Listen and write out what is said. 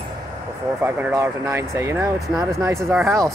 for $400 or $500 a night and say, you know, it's not as nice as our house.